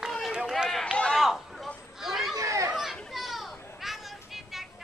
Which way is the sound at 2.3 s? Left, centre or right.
Right.